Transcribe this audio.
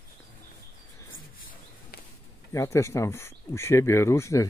Ja też tam u siebie różne